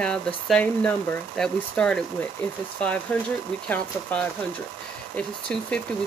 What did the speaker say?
Have the same number that we started with. If it's 500, we count for 500. If it's 250, we